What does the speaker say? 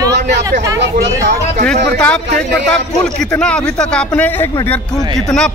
ने आप पे हमला बोला था। तेज प्रताप, कुल कितना अभी तक आपने, एक मिनट यार, कुल कितना?